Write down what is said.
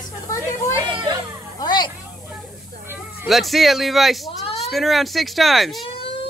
For the birthday boy? All right. Let's see it, Levi. Spin around 6 times.